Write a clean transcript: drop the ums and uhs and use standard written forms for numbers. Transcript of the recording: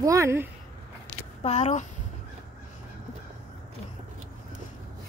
One bottle.